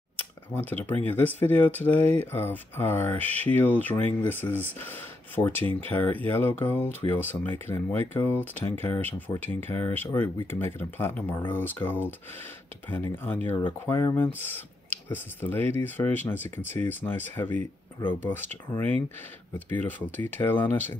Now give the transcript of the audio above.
I wanted to bring you this video today of our shield ring. This is 14 karat yellow gold. We also make it in white gold, 10 karat and 14 karat, or we can make it in platinum or rose gold, depending on your requirements. This is the ladies version. As you can see, it's a nice, heavy, robust ring with beautiful detail on it.